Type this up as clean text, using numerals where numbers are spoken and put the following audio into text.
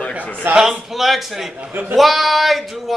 Complexity. Why do